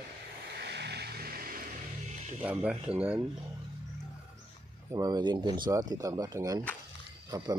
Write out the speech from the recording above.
Ditambah dengan emamectin benzoat ditambah dengan